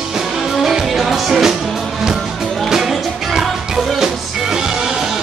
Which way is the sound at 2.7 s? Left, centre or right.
Centre.